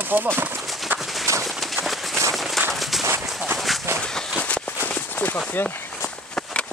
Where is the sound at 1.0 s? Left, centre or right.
Centre.